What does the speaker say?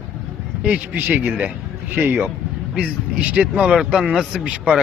Hiçbir şekilde şey yok. Biz işletme olaraktan nasıl bir para